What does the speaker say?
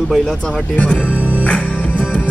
बैलाचा हा टेप आहे.